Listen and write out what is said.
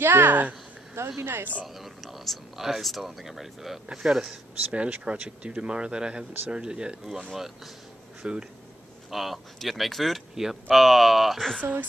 Yeah. That would be nice. Oh, that would have been awesome. I still don't think I'm ready for that. I've got a Spanish project due tomorrow that I haven't started yet. Ooh, on what? Food. Oh, do you have to make food? Yep. That's so